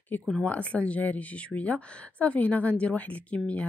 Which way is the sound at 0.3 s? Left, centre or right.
Centre.